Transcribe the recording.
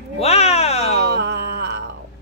Wow!